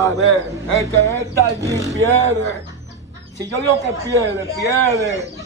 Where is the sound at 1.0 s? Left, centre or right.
Centre.